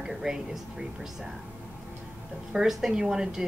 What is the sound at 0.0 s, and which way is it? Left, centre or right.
Speech, centre.